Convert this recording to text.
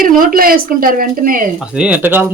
మీరు నోట్లో వేసుకుంటారు వెంటనే. అసలు ఎట్ట కాదు.